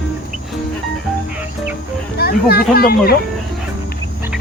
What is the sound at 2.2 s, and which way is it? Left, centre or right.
Speech, left.